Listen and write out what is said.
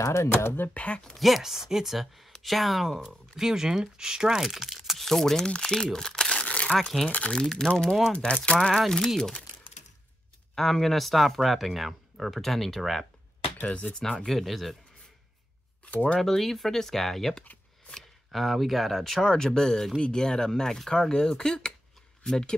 Got another pack. Yes, it's a Shadow Fusion Strike Sword and Shield. I can't read no more. That's why I yield. I'm gonna stop rapping now, or pretending to rap, because it's not good, is it? 4, I believe, for this guy. Yep. We got a Charjabug. We got a Magcargo Kook. Medkit.